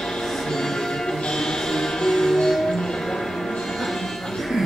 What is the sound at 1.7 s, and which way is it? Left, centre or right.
Music, centre.